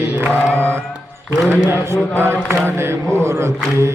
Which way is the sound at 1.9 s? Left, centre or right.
Right.